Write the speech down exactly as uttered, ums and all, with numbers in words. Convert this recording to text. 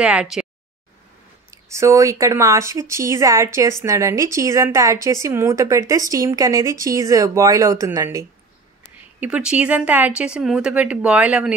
Add చే so ఇక్కడ మా ఆశ్వి చీజ్ యాడ్ చేస్తున్నాడండి. చీజ్ అంతా యాడ్ చేసి మూత పెడితే స్టీమ్కి అనేది చీజ్ బాయిల్ అవుతుందండి. ఇప్పుడు చీజ్ అంతా యాడ్ చేసి మూత పెట్టి బాయిల్ అవని.